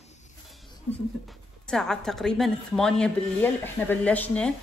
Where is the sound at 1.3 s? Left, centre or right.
Centre.